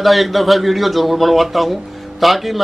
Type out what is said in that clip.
एक दफ़ा वीडियो ज़रूर बनवाता हूँ ताकि मैं।